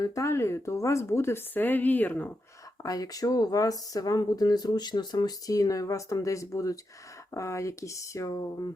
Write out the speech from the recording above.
Талією, то у вас буде все вірно. А якщо вам буде незручно самостійно, і у вас там десь будуть якісь.